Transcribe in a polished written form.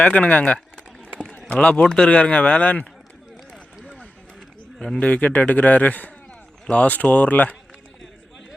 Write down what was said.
கேட்கணுங்க. அங்கே நல்லா போட்டு இருக்காருங்க வேலன். 2 விக்கெட் எடுக்கிறாரு லாஸ்ட் ஓவரில்.